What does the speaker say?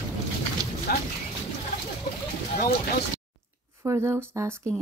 For those asking